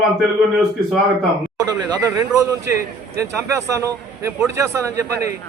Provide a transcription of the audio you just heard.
Telugu news కి స్వాగతం. లేదు. అతను 2 రోజుల నుంచి నేను చంపేస్తాను, నేను పొడి చేస్తానని చెప్పని.